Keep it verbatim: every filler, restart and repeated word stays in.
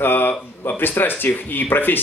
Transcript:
О пристрастиях и профессиях.